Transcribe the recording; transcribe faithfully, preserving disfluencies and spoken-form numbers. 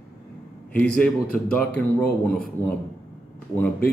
He's able to duck and roll when a, when a, when a big